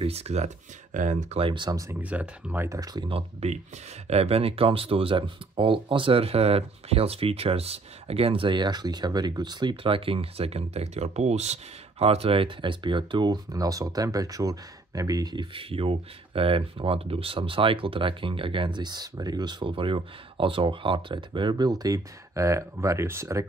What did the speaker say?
Risk that and claim something that might actually not be. When it comes to the all other health features, again, they actually have very good sleep tracking. They can detect your pulse, heart rate, SpO2, and also temperature. Maybe if you want to do some cycle tracking, again, this is very useful for you. Also heart rate variability, various